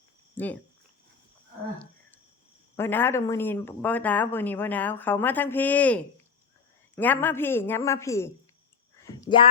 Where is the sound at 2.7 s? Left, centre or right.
Centre.